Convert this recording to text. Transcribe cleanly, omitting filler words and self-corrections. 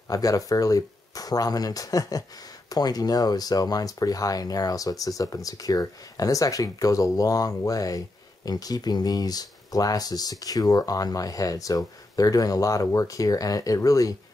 I've got a fairly prominent pointy nose, so mine's pretty high and narrow, so it sits up and secure. And this actually goes a long way in keeping these glasses secure on my head. So they're doing a lot of work here, and it really